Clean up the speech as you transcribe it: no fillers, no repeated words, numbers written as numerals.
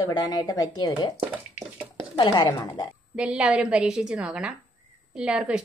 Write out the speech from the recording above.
വിടാനായിട്ട് പറ്റിയ ഒരു പലഹാരമാണിത്. ഇതെല്ലാവരും പരീക്ഷിച്ച് നോക്കണം. എല്ലാവർക്കും.